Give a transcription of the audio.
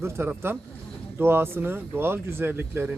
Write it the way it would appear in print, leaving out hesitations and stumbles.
Öbür taraftan doğasını, doğal güzelliklerini.